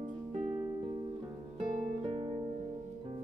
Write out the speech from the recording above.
(no speech)